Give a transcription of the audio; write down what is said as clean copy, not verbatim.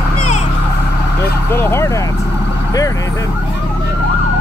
They're little hard hats. Here, Nathan.